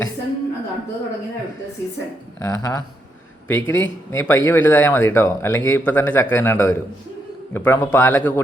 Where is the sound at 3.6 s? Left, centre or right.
Left.